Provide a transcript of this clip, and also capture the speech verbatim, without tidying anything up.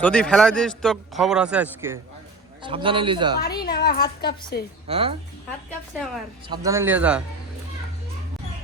যদি ফেলাই দিস তো খবর আছে আজকে। সাবধানে নিয়ে যা। পারি না, আমার হাত কাঁপছে। হ্যাঁ, হাত কাঁপছে আমার। সাবধানে নিয়ে যা।